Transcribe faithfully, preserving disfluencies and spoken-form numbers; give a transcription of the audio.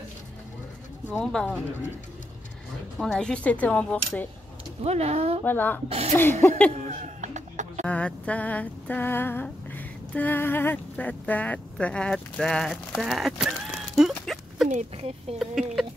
Bon bah, on a juste été remboursé. Voilà. Voilà. Ta ta ta ta ta ta ta ta ta. Mes préférés.